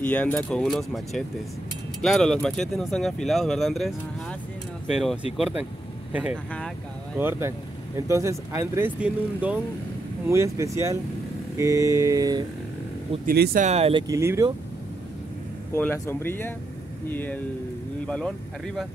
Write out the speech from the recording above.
Y anda con unos machetes. Claro, los machetes no están afilados, ¿verdad, Andrés? Ajá, sí, no. Pero sí cortan. Ajá, cabal. Cortan. Entonces, Andrés tiene un don muy especial que utiliza el equilibrio con la sombrilla y el balón arriba.